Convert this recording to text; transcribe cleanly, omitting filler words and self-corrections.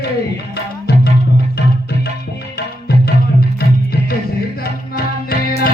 தன்னானே.